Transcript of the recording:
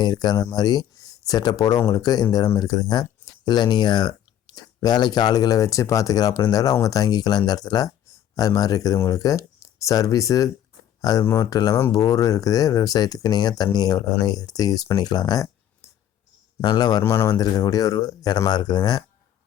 இருக்கிற மாதிரி செட்டப்போடு உங்களுக்கு இந்த இடம் இருக்குதுங்க. இல்லை நீங்கள் வேலைக்கு ஆளுகளை வச்சு பார்த்துக்கிறாப்புல இருந்தாலும் அவங்க தங்கிக்கலாம் இந்த இடத்துல. அது மாதிரி இருக்குது உங்களுக்கு. சர்வீஸு அது மட்டும் இல்லாமல் போரு இருக்குது. விவசாயத்துக்கு நீங்கள் தண்ணி எவ்வளோ வேணால் எடுத்து யூஸ் பண்ணிக்கலாங்க. நல்ல வருமானம் வந்திருக்கக்கூடிய ஒரு இடமா இருக்குதுங்க.